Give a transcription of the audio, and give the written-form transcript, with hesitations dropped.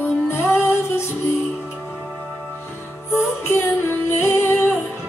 Never speak. Look in the mirror.